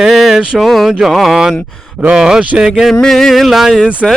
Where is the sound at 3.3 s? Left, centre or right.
Centre.